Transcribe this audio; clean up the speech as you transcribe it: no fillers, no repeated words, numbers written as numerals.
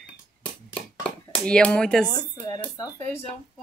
Ia muitas. Almoço era só feijão.